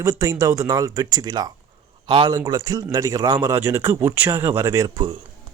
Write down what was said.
25வது நாள் வெற்றி விழா. ஆலங்குளத்தில் நடிகர் ராமராஜனுக்கு உற்சாக வரவேற்பு.